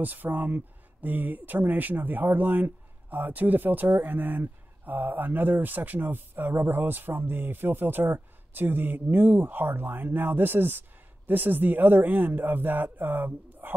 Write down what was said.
From the termination of the hardline to the filter, and then another section of rubber hose from the fuel filter to the new hardline. Now this is the other end of that.